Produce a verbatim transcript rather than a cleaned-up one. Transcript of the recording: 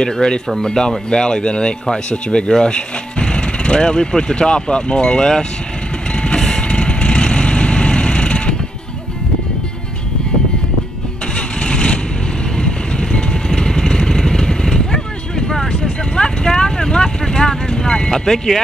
Get it ready for Medomak Valley, then it ain't quite such a big rush. Well, we put the top up more or less. Where was reverse? Is it left down and left or down and right? I think you